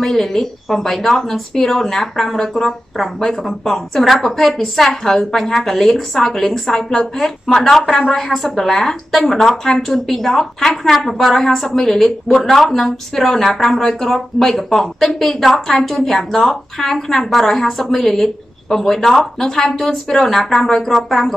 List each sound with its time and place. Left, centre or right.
0.0 s a woman's voice: centre